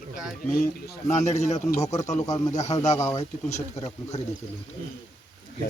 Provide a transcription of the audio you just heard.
मी नांदेड जिल्ह्यातून भोकर तालुक्यामध्ये हळदा गाव आहे, तिथून शेतकऱ्याकडून खरेदी केली होती.